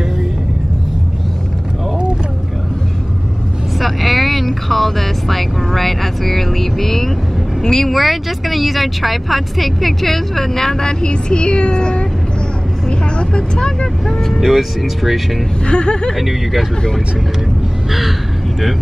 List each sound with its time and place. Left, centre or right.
3.8 s vehicle: centre
7.6 s speech: centre
7.9 s speech: centre; by 12.1 s left
13.2 s speech: left
14.0 s speech: centre
15.6 s speech: left
16.2 s speech: centre